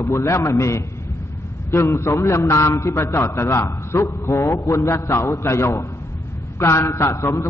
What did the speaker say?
บุญแล้วไม่มี จึงสมเรื่องนามที่พระเจ้าตรัสว่าสุขโขปุญญเสาจโย การสะสม